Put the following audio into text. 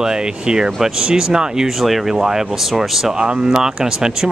Here, but she's not usually a reliable source, so I'm not going to spend too